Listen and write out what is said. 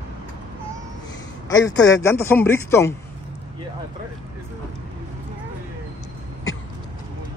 Ay, estas llantas son Bridgestone. Y atrás, ese.